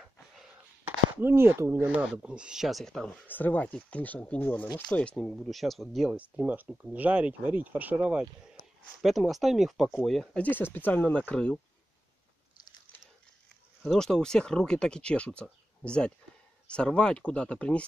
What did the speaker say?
Ну нет у меня надо сейчас их там срывать, эти три шампиньона. Ну что я с ними буду сейчас вот делать, с тремя штуками? Жарить, варить, фаршировать. Поэтому оставим их в покое. А здесь я специально накрыл. Потому что у всех руки так и чешутся. Взять, сорвать куда-то, принести.